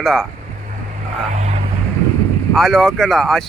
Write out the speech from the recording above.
കേട്ടോ. ആ ലോക്കണ്ട ആ.